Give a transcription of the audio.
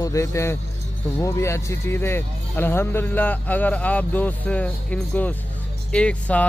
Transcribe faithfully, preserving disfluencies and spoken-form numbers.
देते हैं, तो वो भी अच्छी चीज़ है अल्हम्दुलिल्लाह। अगर आप दोस्त इनको एक साल।